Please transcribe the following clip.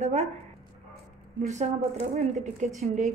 ଦେବା। ଭୃସଙ୍ଗ ପତ୍ରକୁ ଏମିତି ଟିକେ ଛିଣ୍ଡେଇ।